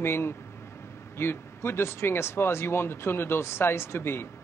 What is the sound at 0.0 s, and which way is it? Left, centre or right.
Speech, left.